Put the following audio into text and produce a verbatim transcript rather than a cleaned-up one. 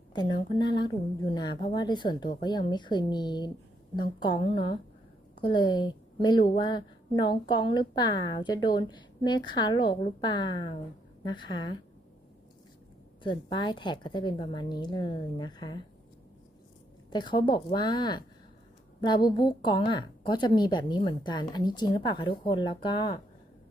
แต่น้องก็น่ารักอยู่นะ เพราะว่าในส่วนตัวก็ยังไม่เคยมีน้องก้องเนาะ ก็เลยไม่รู้ว่าน้องก้องหรือเปล่า จะโดนแม่ค้าหลอกหรือเปล่านะคะ ส่วนป้ายแท็กก็จะเป็นประมาณนี้เลยนะคะ แต่เขาบอกว่า ลาบูบูก้องอ่ะ ก็จะมีแบบนี้เหมือนกัน อันนี้จริงหรือเปล่าคะทุกคน แล้วก็